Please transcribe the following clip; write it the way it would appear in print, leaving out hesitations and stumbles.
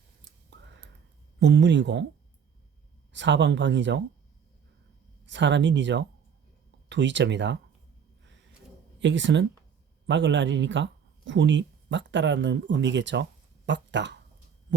문문이고 사방방이죠. 사람인이죠. 두이자입니다. 여기서는 막을 날이니까 군이 막다라는 의미겠죠. 막다.